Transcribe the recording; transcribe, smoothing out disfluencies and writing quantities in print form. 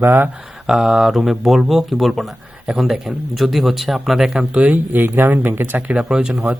রুমে বলবো কি বলবো না। এখন দেখেন, যদি হচ্ছে আপনার একান্তই এই গ্রামীণ ব্যাংকের চাকরিটা প্রয়োজন হয়।